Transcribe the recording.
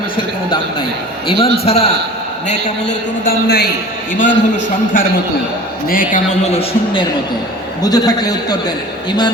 কোনো দাম নাই, ঈমান ছাড়া নেক আমলের কোনো দাম নাই। ঈমান হলো সংখ্যার মতো, নেক আমল হলো শূন্যের মতো। বুঝে থাকলে উত্তর দেন, ঈমান।